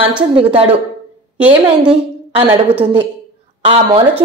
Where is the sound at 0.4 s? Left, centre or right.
Right.